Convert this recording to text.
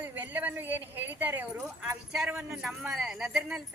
ಇವೆಲ್ಲವನ್ನು ಏನು ಹೇಳಿದ್ದಾರೆ ಅವರು, ಆ ವಿಚಾರವನ್ನು ನಮ್ಮ ನದರ್ನಲ್ಲಿ.